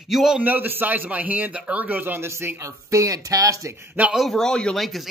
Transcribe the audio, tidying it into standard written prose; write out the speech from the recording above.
You all know the size of my hand. The ergos on this thing are fantastic. Now, overall, your length is